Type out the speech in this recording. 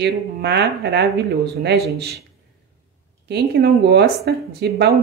Cheiro maravilhoso, né, gente? Quem que não gosta de baunilha?